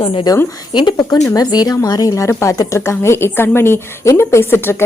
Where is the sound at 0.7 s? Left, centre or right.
Left.